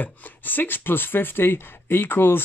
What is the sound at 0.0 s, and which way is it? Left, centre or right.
Speech, left.